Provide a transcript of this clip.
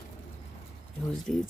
Мені здається.